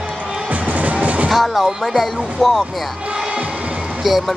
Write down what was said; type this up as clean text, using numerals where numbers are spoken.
ถ้าเราไม่ได้ลูกวอกเนี่ย เกมมัน